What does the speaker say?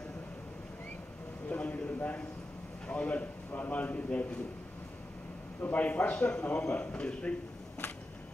Money to the banks, all that formalities they have to do. So by 1st of November, district.